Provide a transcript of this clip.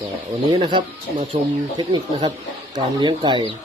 วันนี้นะครับมาชมเทคนิคนะครับ การเลี้ยงไก่